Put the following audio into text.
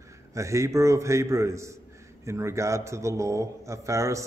A Hebrew of Hebrews, in regard to the law, a Pharisee.